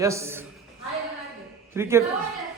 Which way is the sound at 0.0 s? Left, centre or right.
Centre.